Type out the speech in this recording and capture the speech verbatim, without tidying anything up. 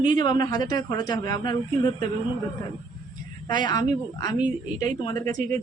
নিয়ে যাবো, আপনার হাজার টাকা খরচা হবে, আপনার উকিল ধরতে হবে, অমুক ধরতে হবে। তাই আমি আমি এটাই তোমাদের কাছে এটাই।